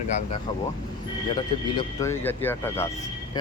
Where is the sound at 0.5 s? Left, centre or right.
Centre.